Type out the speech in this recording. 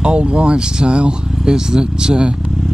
Old wives' tale is that